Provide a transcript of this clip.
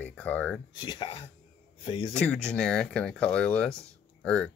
Card. Yeah. Phasing. Two generic and a colorless. Or